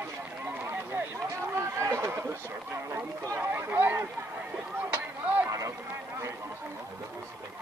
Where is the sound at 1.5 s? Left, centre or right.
Right.